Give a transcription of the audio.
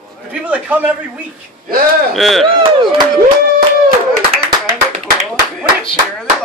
The people that come every week. Yeah. Yeah. They're cool. They share. They